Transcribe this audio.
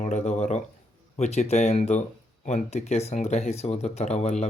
ನೋಡದವರು ಉಚಿತ ಎಂದು ವಂತಿಕೆ ಸಂಗ್ರಹಿಸುವುದು ತರವಲ್ಲ.